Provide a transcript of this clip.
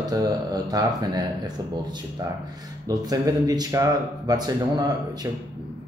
Të ardhmen e futbollit shqiptar. Do të them vetëm diçka, Barcelona që.